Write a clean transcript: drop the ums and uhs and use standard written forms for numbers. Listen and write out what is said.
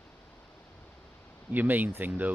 Your main thing though